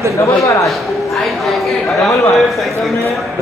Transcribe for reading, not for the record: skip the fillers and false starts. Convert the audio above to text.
Double बार आज, double बार।